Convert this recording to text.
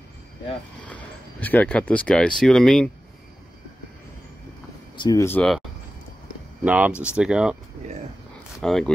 Yeah. Just gotta cut this guy. See what I mean? See these knobs that stick out? Yeah. I think we